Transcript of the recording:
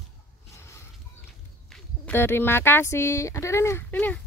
Terima kasih. Aduh, Rene, Rene.